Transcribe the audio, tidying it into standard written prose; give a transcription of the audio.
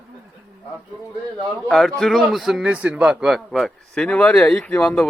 Ertuğrul değil, Erdoğan. Ertuğrul musun nesin? Bak bak bak. Seni var ya ilk limanda.